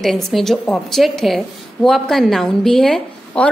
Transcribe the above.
Sentence में जो object है वो आपका नाउन भी है और।